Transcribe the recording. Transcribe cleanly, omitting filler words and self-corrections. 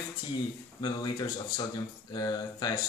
50 milliliters of sodium thiosulfate.